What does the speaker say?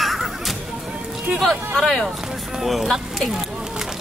그거 알아요. 뭐요? 라땡.